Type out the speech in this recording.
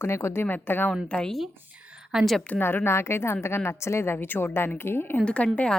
కొద్దీ మెత్తగా ఉంటాయి అని చెప్తున్నారు. నాకైతే అంతగా నచ్చలేదు అవి చూడడానికి. ఎందుకంటే.